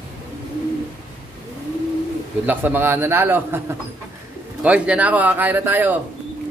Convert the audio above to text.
Good luck sa mga nanalo. Koys, dyan na ako. Kakain na tayo.